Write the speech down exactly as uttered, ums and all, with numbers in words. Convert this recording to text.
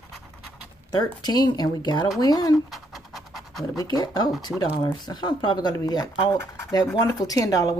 thirteen, and we got a win. What did we get? Oh, two dollars. Uh-huh, probably gonna be that all that wonderful ten dollar.